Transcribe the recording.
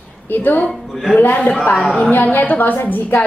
Itu bulan depan. Imyeonnya itu nggak usah jika.